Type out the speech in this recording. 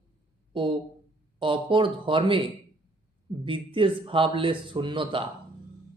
ও অপর ধর্মে বিদ্বেষ ভাবলেশ শূন্যতা।